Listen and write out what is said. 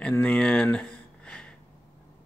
And then